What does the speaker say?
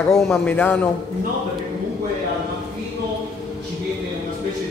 Roma, a Milano? No, perché comunque al mattino ci viene una specie